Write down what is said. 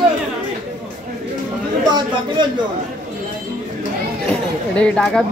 এটা ঢাকা।